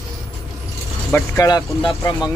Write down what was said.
Bhatkal, Kundapura.